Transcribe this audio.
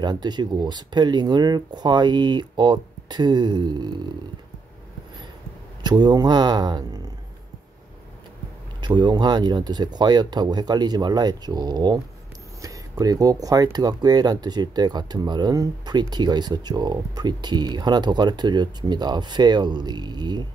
란 뜻이고 스펠링을 quiet 조용한, 조용한 이란 뜻의 quiet하고 헷갈리지 말라 했죠. 그리고 quite가 꽤란 뜻일 때 같은 말은 pretty가 있었죠. pretty. 하나 더 가르쳐 드렸습니다. fairly.